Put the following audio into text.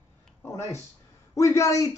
Oh, nice. We've got a